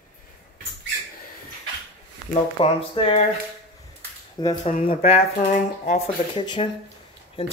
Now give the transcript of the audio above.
No qualms there. And then from the bathroom off of the kitchen.